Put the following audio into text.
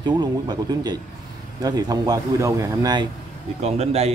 Chú luôn quý bà cô chú anh chị. Đó thì thông qua cái video ngày hôm nay thì con đến đây.